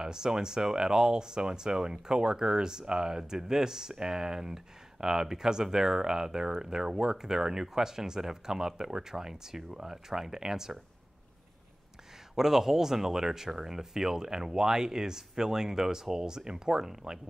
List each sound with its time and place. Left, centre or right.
0.0 s speech: right
12.4 s speech: centre